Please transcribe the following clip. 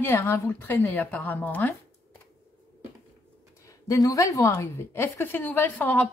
Hein, vous le traînez apparemment. Hein. Des nouvelles vont arriver. Est-ce que ces nouvelles sont en rapport